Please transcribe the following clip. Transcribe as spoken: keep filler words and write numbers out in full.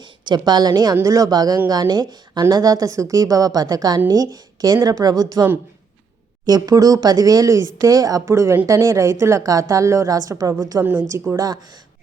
చెప్పాలని, అందులో భాగంగానే అన్నదాత సుఖీభవ పథకాన్ని కేంద్ర ప్రభుత్వం ఎప్పుడు పదివేలు ఇస్తే అప్పుడు వెంటనే రైతుల ఖాతాల్లో రాష్ట్ర ప్రభుత్వం నుంచి కూడా.